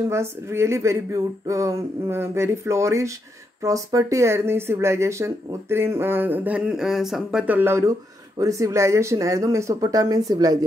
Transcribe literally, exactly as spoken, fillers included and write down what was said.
Was really very beau very flourish prosperity ആയിരുന്നു ഈ civilisation. ഒത്തിരി ധൻ സമ്പത്തുള്ള ഒരു ഒരു സിവിലൈസേഷൻ ആയിരുന്നു മെസൊപ്പൊട്ടാമിയൻ സിവിലൈസേഷൻ.